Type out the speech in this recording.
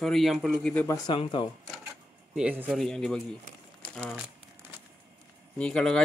Yang perlu kita pasang tau. Ni aksesori yang dia bagi. Ni kalau